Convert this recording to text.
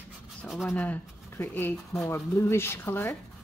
So I want to create more bluish color.